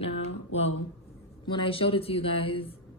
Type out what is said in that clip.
Now, well, when I showed it to you guys,